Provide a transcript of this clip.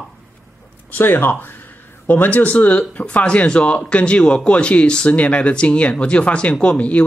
所以我们就是发现说，根据我过去10年来的经验，我就发现过敏意味。